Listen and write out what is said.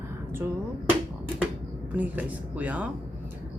아주 분위기가 있고요.